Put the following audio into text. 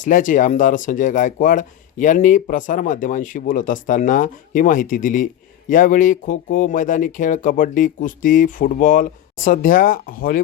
असल्याचे आमदार संजय गायकवाड यांनी प्रसारमाध्यमांशी बोलत असताना ही माहिती दिली. यावेळी खो खो, मैदानी खेळ, कबड्डी, कुस्ती, फुटबॉल, सध्या.